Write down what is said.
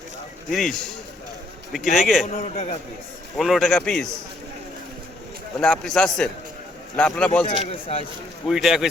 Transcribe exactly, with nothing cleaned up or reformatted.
তিরিশ বিক্রি হয়ে গে? পনেরো টাকা পিস। পনেরো টাকা পিস। মানে আপনি চাচ্ছেন না আপনারা বলছেন? কুড়ি টাকা করে।